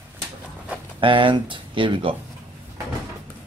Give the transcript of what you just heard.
And here we go.